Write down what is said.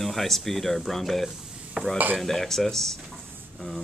No high-speed or broadband access.